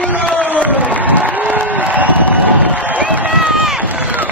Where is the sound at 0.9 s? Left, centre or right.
Right.